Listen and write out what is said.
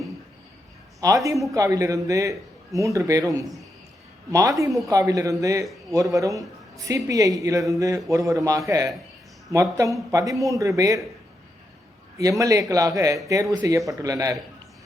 அதிமுகவிலிருந்து 3 பேரும், மதிமுகவிலிருந்து ஒருவரும், சிபிஐயிலிருந்து ஒருவருமாக மொத்தம் 13 பேர் எம்எல்ஏக்களாக தேர்வு செய்யப்பட்டுள்ளனர்.